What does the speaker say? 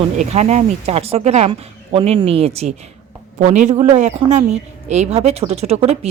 এখানে আমি 400 গ্রাম পনির নিয়েছি। পনিরগুলো এখন আমি এইভাবে ছোট ছোট করে পিস।